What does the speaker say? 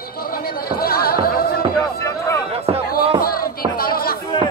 Merci à toi. Merci à toi.